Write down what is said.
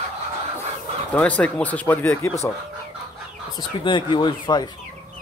Então é isso aí, como vocês podem ver aqui, pessoal. Essas pitanhas aqui hoje faz.